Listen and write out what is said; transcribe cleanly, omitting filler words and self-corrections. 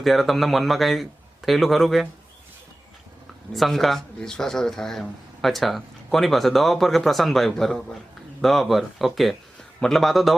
ત્યારે તમને મનમાં કંઈ થયેલું ખરું કે શંકા? વિશ્વાસ હવે થાય એમ. અચ્છા, કોની પાસે, દવા પર કે પ્રશાંતભાઈ ઉપર? દવા પર. દવા પર, ઓકે. મતલબ આ તો દવા.